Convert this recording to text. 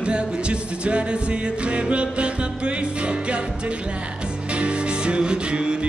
Backward just to try to see it clearer, but my brain fuck up the glass. So you.